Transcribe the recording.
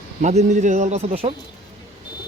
মাদির নিজের রেজাল্ট আছে দর্শক।